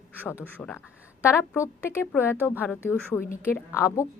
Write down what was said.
সদস্যরা। তারা প্রত্যেকে প্রয়াত ভারতীয় সৈনিকের আবক্ষ।